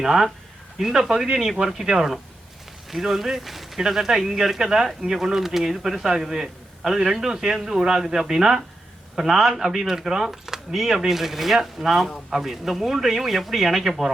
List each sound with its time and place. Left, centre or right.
0.0 s speech: centre
8.2 s speech: centre